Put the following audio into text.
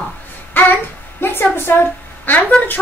And next episode, I'm gonna try.